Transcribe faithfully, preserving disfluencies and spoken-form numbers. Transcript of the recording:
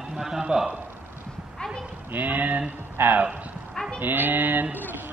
Too much on both. I think In, out. I think In.